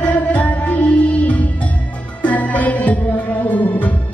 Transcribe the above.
Pagi, atendu aku.